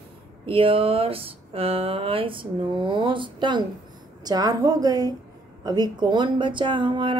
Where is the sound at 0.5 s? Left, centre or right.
Centre.